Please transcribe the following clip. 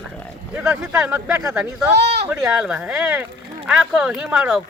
એ તો સીતામાં બેઠા હતા ને, ઈ તો મળી હાલવા. હે આખો હિમાળો.